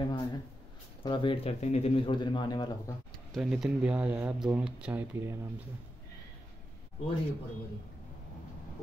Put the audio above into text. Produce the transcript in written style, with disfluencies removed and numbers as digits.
थोड़ा वेट करते हैं, नितिन भी थोड़ी देर में आने वाला होगा। तो नितिन भी आ गया, अब दोनों चाय पी रहे हैं आराम से। वो रही ऊपर, वो रही।